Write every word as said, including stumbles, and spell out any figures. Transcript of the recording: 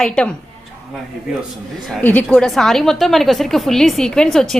Item. చాలా heavy వస్తుంది శారీ. ఇది కూడా సారీ మొత్తం మనకి వచ్చరికి ఫుల్లీ సీక్వెన్స్ వచ్చింది.